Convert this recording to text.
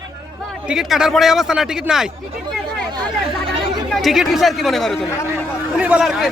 Ticket কাটার পরে অবস্থা না টিকিট নাই? টিকিট কিসের কি মনে করো তুমি? তুমি বলার কে?